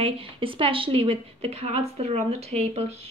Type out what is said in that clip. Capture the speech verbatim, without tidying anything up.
Especially with the cards that are on the table.